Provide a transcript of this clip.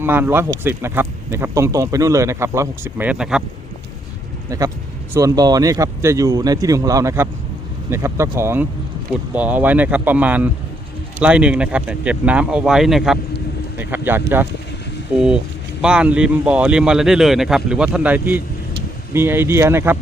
มาณ 160 นะครับนะครับ ตรงๆไปนู่นเลยนะครับ 160 เมตรนะครับ นะครับ ส่วนบ่อนี่ครับจะอยู่ในที่ดินของเรานะครับ นะครับเจ้าของขุดบ่อเอาไว้นะครับ ประมาณ ไร่หนึ่งนะครับเนี่ยเก็บน้ำเอาไว้นะครับ นะครับ อยากจะ ปลูกบ้านริมบ่อริมอะไรได้เลยนะครับ หรือว่าท่านใดที่ มีไอเดียนะครับ